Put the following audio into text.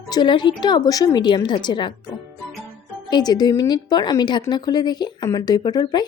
চুলার হিটটা অবশ্যই মিডিয়াম ধাঁচে রাখবো। এই যে 2 মিনিট পর আমি ঢাকনা খুলে দেখি আমার দই পটল প্রায়